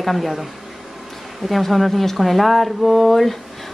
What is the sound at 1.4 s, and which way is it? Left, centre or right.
A woman's voice, centre.